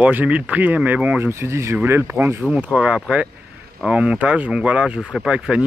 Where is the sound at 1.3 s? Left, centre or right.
Right.